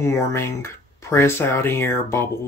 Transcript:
Warming, press out any air bubbles.